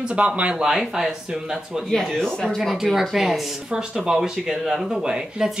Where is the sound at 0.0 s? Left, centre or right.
Centre.